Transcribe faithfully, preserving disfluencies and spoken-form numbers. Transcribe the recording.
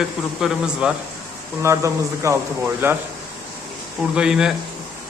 Gruplarımız var. Bunlar damızlık altı boylar. Burada yine.